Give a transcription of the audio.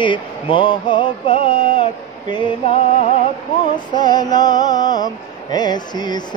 मोहब्बत पे लाखों सलाम, ऐसी।